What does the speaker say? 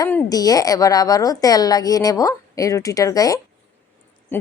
দিয়ে এবার আবারও তেল লাগিয়ে নেব এই রুটিটার গায়ে।